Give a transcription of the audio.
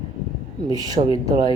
বিশ্ববিদ্যালয়।